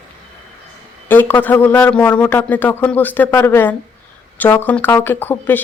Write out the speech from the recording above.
এই কথাগুলোর মর্মটা আপনি তখন বুঝতে পারবেন যখন কাউকে খুব বেশি।